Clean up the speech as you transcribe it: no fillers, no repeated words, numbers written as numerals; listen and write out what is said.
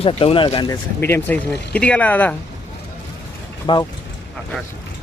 शकता उन्हाळा कांद्याचा मीडियम साईजमध्ये. किती गेला दादा भाव? 1100.